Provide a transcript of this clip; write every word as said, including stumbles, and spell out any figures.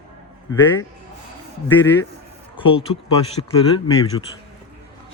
Ve deri koltuk başlıkları mevcut.